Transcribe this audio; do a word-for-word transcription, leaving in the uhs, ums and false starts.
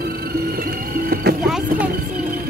You guys can see.